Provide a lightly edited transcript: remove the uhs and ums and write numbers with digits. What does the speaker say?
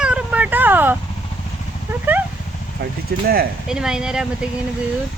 ഉറുമ്പ് കേട്ടോ. അടിച്ചില്ലേ? ഇനി വൈകുന്നേരം ആകുമ്പോഴത്തേക്ക് ഇങ്ങനെ.